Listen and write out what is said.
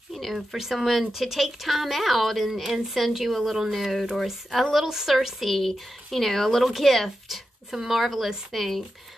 You know, for someone to take time out and send you a little note or a little Circe, you know, a little gift. It's a marvelous thing.